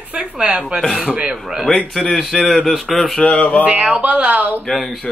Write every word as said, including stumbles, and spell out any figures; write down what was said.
Six nine funny as shit, bro. Link to this shit in the description. Down below. Gang shit.